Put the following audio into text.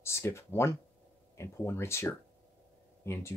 Skip one and pull one right here. And do